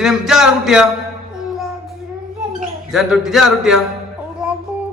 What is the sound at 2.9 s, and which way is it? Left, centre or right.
Speech, centre.